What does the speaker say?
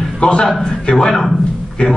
Cosas que, bueno, que hemos